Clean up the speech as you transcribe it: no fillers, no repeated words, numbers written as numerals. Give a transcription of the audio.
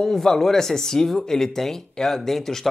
Um valor acessível ele tem, é dentre os top